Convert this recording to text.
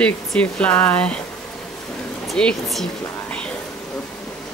Dygtig Fly. Dygtig Fly.